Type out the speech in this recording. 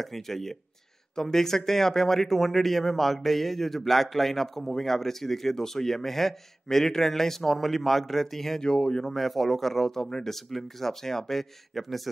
रखनी चाहिए। तो हम देख सकते हैं यहाँ पे हमारी 200 EMA marked है। ये जो ब्लैक लाइन आपको मूविंग एवरेज की दिख रही है 200 EMA है। मेरी trend lines normally marked रहती हैं जो मैं फॉलो कर रहा होता हूँ अपने डिसिप्लिन के हिसाब से यहाँ पे या अपने।